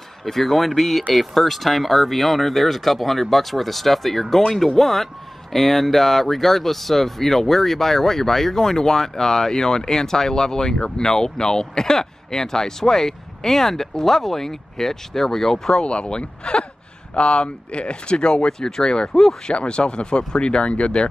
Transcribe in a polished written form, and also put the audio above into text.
If you're going to be a first-time RV owner, there's a couple hundred bucks worth of stuff that you're going to want. And regardless of, you know, where you buy or what you buy, you're going to want, you know, an anti-leveling, or no, anti-sway and leveling hitch. There we go, pro leveling, to go with your trailer. Whew, shot myself in the foot pretty darn good there.